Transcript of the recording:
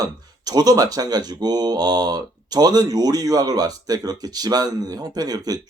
저도 마찬가지고 저는 요리 유학을 왔을 때 그렇게 집안 형편이 그렇게